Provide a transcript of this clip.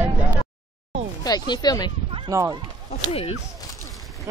Wait, can you feel me? No. Oh, please.